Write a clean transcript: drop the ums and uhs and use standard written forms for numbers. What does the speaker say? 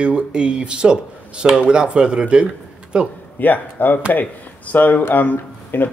Eavesub. So without further ado, Phil. Yeah, okay. So in a